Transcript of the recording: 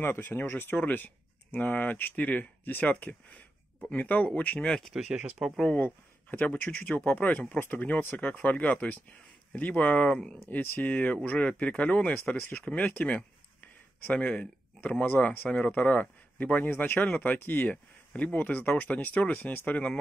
То есть они уже стерлись на 4 десятки. Металл очень мягкий, то есть я сейчас попробовал хотя бы чуть-чуть его поправить, он просто гнется как фольга. То есть либо эти уже перекаленные стали слишком мягкими, сами тормоза, сами ротора, либо они изначально такие, либо вот из-за того, что они стерлись, они стали намного